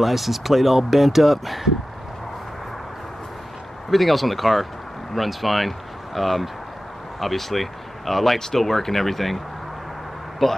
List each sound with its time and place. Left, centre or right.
0.0 s speech: centre
3.9 s speech: centre
10.4 s speech: centre